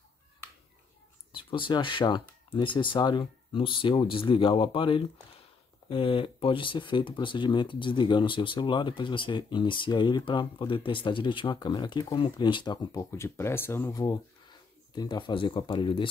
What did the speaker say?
Se você achar necessário no seu desligar o aparelho, pode ser feito o procedimento desligando o seu celular, depois você inicia ele para poder testar direitinho a câmera. Aqui, como o cliente está com um pouco de pressa, eu não vou tentar fazer com o aparelho desse.